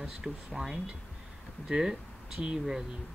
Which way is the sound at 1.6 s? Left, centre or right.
Centre.